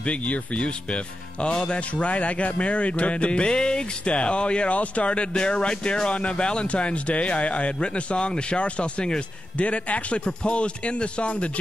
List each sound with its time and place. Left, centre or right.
0.0 s speech: left